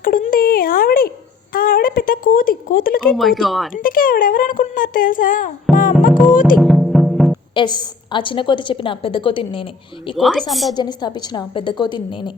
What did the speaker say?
అక్కడ ఉంది ఆవిడే, ఆవిడ పెద్ద కోతి, కోతులకే Oh my కోతి. God. ఇంతకీ ఆవిడ ఎవరు అనుకుంటున్నారు తెలుసా? మా అమ్మ కోతి. ఎస్, ఆ చిన్న కోతి చెప్పిన పెద్ద కోతి నేనే. ఈ కోతి సామ్రాజ్యాన్ని స్థాపించిన పెద్ద కోతి నేనే.